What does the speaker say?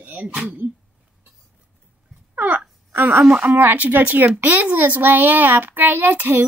M-E. I'm going to go to your business way and upgrade it to.